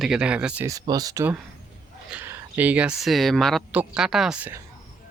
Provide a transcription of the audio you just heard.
থেকে দেখা যাচ্ছে স্পষ্ট। এই গাছে মারাত্মক কাঁটা আছে।